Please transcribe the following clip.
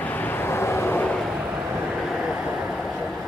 (no speech)